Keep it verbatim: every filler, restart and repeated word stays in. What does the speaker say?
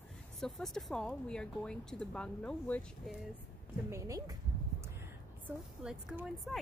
So first of all, we are going to the bungalow, which is the Mening. So let's go inside.